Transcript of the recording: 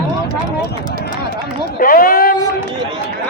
จบ